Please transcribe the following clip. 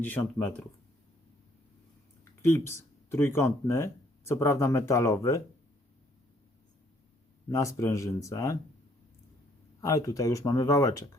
Metrów. Klips trójkątny, co prawda metalowy, na sprężynce, ale tutaj już mamy wałeczek.